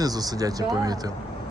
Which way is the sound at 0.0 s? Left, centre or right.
Centre.